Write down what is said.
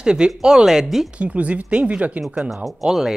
TV OLED, que inclusive tem vídeo aqui no canal, OLED.